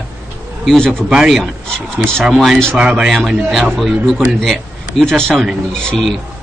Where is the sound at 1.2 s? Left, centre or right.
Centre.